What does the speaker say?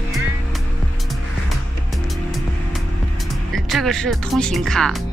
这个是通行卡。